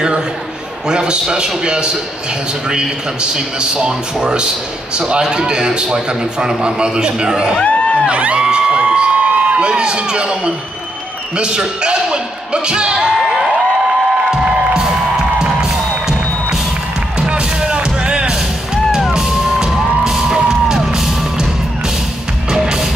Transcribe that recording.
Here, we have a special guest that has agreed to come sing this song for us so I can dance like I'm in front of my mother's mirror in my mother's clothes. Ladies and gentlemen, Mr. Edwin McCain! Now give it up for Ed.